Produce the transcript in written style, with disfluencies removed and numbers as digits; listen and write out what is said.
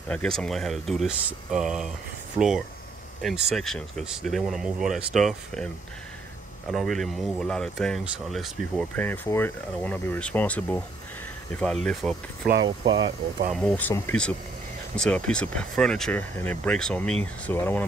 I guess I'm gonna have to do this floor in sections because they didn't want to move all that stuff, and I don't really move a lot of things unless people are paying for it. I don't want to be responsible if I lift a flower pot or if I move some piece of, say a piece of furniture and it breaks on me. So I don't want to.